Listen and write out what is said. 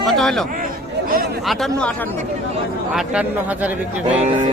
কত হলো? 58, 58। 58,000-এ বিক্রি হয়ে গেছে।